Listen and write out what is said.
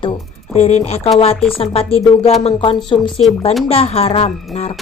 Ririn Ekawati sempat diduga mengkonsumsi benda haram.